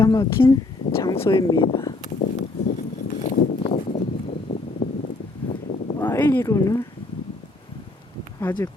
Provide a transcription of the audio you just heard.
막힌 장소입니다. 빨리로는 아주.